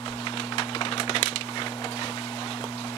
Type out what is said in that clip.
(no speech)